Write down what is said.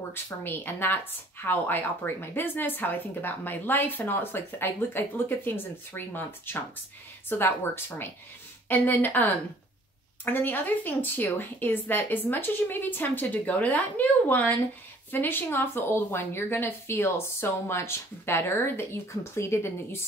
Works for me. And that's how I operate my business, how I think about my life and all. It's like I look at things in 3-month chunks. So that works for me. And then the other thing too is that as much as you may be tempted to go to that new one, finishing off the old one, you're going to feel so much better that you completed and that you